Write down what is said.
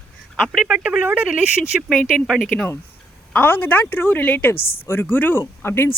அப்படிப்பட்டவளோட relationship maintain பண்ணிக்கணும். அவங்க தான் ட்ரூ ரிலேட்டிவ்ஸ். ஒரு குரு அப்படின்னு.